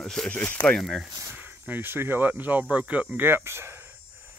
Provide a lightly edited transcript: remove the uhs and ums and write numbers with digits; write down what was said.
It's staying there. Now you see how that is all broke up in gaps?